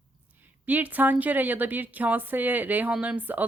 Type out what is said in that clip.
Bir tencere ya da bir kaseye reyhanlarımızı